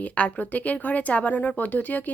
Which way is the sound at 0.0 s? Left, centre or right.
Left.